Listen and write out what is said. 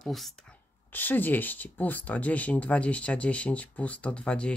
Pusta. 30, pusto, 10, 20, 10, pusto, 20.